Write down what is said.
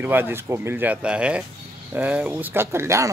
आशीर्वाद जिसको मिल जाता है उसका कल्याण।